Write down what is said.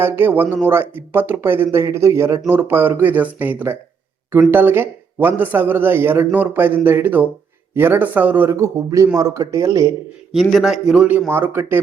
120 ರೂಪಾಯಿದಿಂದ ಹಿಡಿದು 200 ರೂಪಾಯಿವರೆಗೂ ಇದೆ ಸ್ನೇಹಿತರೆ. ಕ್ವಿಂಟಲ್ಗೆ 1200 ರೂಪಾಯಿದಿಂದ ಹಿಡಿದು 2000ವರೆಗೂ ಹುಬ್ಳಿ ಮಾರುಕಟ್ಟೆಯಲ್ಲಿ ಇಂದಿನ ಈರುಳ್ಳಿ ಮಾರುಕಟ್ಟೆ.